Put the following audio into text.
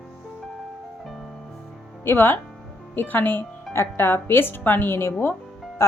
এবার এখানে একটা পেস্ট বানিয়ে নেব।